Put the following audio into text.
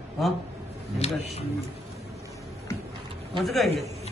啊，整个区域，我这个也。